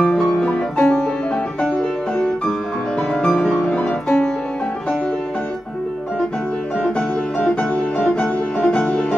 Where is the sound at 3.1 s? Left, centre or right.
Centre.